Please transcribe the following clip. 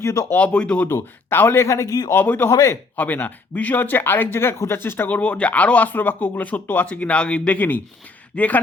কি হতো? অবৈধ হতো। তাহলে এখানে কি অবৈধ হবে? হবে না। বিষয় হচ্ছে আরেক জায়গায় খোঁজার চেষ্টা করব যে আরও আশ্রয় বাক্যগুলো সত্য আছে কি না, আগে দেখে নিই যে এখানে।